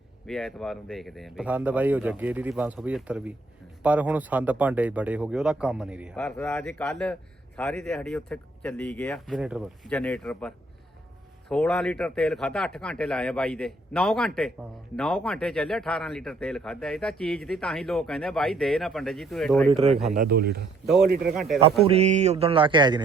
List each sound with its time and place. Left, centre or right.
0.3 s speech: centre
19.7 s speech: right
20.1 s speech: right
20.8 s speech: centre
21.8 s speech: right